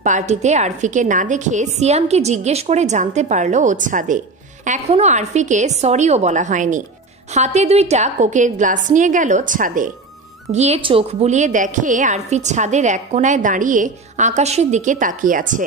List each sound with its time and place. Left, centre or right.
0.0 s a woman's voice: right